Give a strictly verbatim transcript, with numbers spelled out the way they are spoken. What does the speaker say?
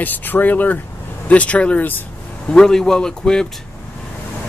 Nice trailer. This trailer is really well equipped.